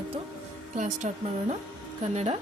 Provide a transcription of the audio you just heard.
ಇವತ್ತು class start ಮಾಡೋಣ ಕನ್ನಡ.